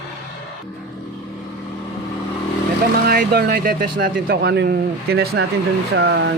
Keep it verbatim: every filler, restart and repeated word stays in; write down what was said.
Ito mga idol, na itetest natin to kung ano yung tinest natin dun sa.